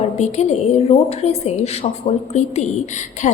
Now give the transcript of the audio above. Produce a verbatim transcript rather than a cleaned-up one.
বিকেলে রোড রেসে সফল কৃতি।